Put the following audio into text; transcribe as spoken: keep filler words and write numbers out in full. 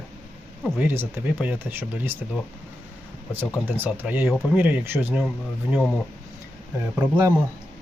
ну, вирізати, випаяти, щоб долізти до оцього конденсатора. Я його поміряю, якщо з ньому, в ньому е, проблема,